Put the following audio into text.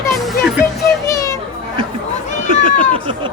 술집이. 오세요.